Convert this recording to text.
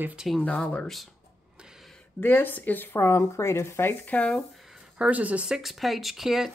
$15. This is from Creative Faith Co. Hers is a 6-page kit.